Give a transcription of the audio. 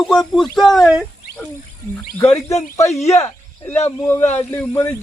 કોઈ પૂછતા નહીં. ઘડીક દન પૈયા એટલે હું હવે આટલી ઉંમરે.